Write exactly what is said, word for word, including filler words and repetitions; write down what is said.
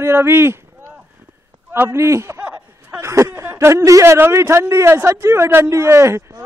रवि अपनी ठंडी है, रवि ठंडी है, सच्ची में ठंडी है।